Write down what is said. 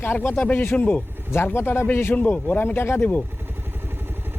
কার কথা বেশি শুনবো? যার কথাটা বেশি শুনবো ওরা আমি টাকা দিব।